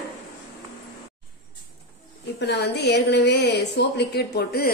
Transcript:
இப்போ நான் வந்து ஏற்கனவே சோப் லிக்விட் போட்டு